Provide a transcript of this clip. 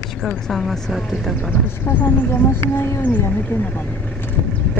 鹿さんが座ってたから。鹿さんの邪魔しないようにやめてんのかな。